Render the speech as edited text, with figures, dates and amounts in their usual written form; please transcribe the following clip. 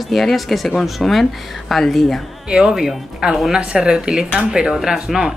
Diarias que se consumen al día. Que obvio, algunas se reutilizan, pero otras no.